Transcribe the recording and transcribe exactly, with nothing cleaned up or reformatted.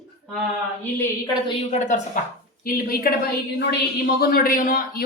ಆ, ಇಲ್ಲಿ ಈ ಕಡೆ ಈ ಕಡೆ ತೋರ್ಸಪ್ಪ. ಇಲ್ಲಿ ಈ ಕಡೆ ಬ- ಈಗ ನೋಡಿ, ಈ ಮಗು ನೋಡ್ರಿ, ಇವನು.